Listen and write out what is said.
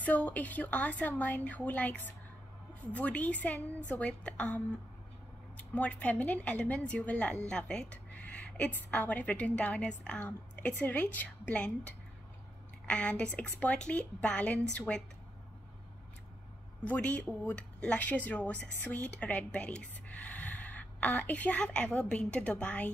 So if you are someone who likes woody scents with more feminine elements, you will love it. It's what I've written down is it's a rich blend and it's expertly balanced with woody oud, luscious rose, sweet red berries. If you have ever been to Dubai,